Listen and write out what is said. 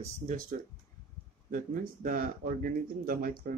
Destroyed. That means the organism, the micro.